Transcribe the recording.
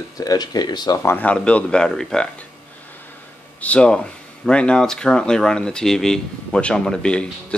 To educate yourself on how to build the battery pack. So right now it's currently running the TV, which I'm going to be